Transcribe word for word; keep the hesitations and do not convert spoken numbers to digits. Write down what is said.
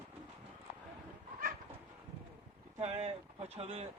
Bir tane paçalı.